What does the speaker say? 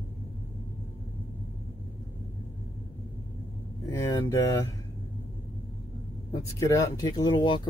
And let's get out and take a little walk